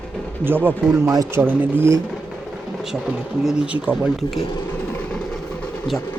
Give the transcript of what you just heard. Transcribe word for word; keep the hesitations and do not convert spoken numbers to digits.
জবা ফুল মায়ের চরণে দিয়ে সকলে পুজো দিয়েছি কপাল ঠুকে। যাক।